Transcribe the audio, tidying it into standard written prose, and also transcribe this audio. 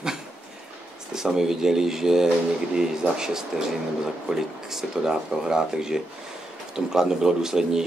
Jste sami viděli, že někdy za 6 vteřin nebo za kolik se to dá prohrát, takže v tom Kladno bylo důslednější.